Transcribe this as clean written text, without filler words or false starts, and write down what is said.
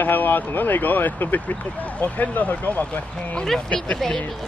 係話同緊你講啊，baby。我聽到佢講話個 I'm gonna feed the baby.